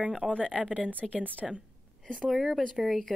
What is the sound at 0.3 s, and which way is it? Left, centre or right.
Speech, left.